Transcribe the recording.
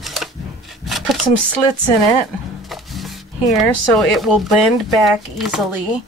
Put some slits in it here so it will bend back easily.